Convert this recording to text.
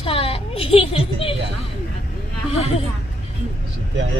Hi.